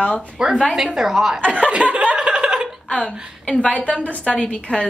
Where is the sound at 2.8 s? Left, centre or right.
Centre.